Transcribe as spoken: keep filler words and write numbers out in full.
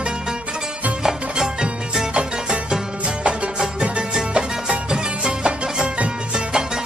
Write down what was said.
(no speech)